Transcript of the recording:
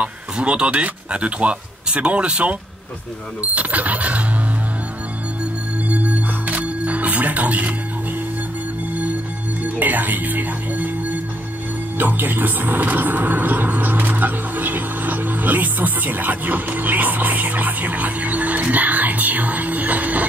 Vous m'entendez? 1, 2, 3. C'est bon le son? Vous l'attendiez. Elle arrive. Dans quelques secondes. L'essentiel radio. L'essentiel radio. Ma radio.